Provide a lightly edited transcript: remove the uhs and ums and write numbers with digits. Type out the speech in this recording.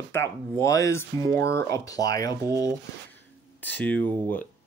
But that was more applicable to